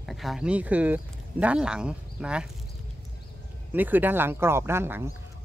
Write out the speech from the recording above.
นะคะ นี่คือด้านหลังนะ นี่คือด้านหลังกรอบด้านหลัง